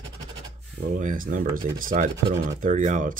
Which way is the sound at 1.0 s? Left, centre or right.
Right.